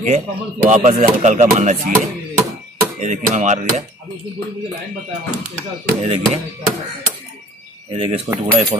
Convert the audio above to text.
वापस हल्का हल्का मारना चाहिए। ये देखिए मैं मार दिया। ये देखिए, ये देखिए इसको टुकड़ा।